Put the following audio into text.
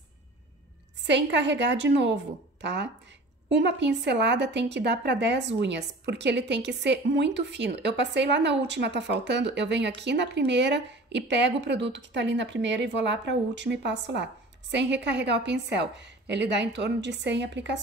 Sem carregar de novo, tá? Uma pincelada tem que dar pra 10 unhas, porque ele tem que ser muito fino. Eu passei lá na última, tá faltando, eu venho aqui na primeira e pego o produto que tá ali na primeira e vou lá pra última e passo lá, sem recarregar o pincel. Ele dá em torno de 100 aplicações.